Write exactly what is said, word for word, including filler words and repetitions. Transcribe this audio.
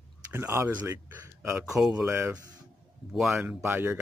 And obviously, uh, Kovalev won by your